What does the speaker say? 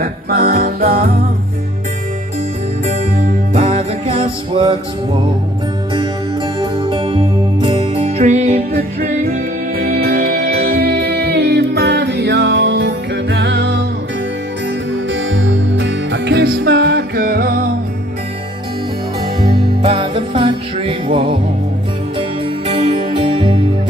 Met my love by the gasworks wall. Dreamed a dream by the old canal. I kissed my girl by the factory wall.